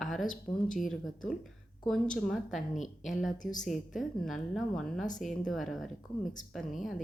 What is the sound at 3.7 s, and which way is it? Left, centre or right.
A woman's voice, centre.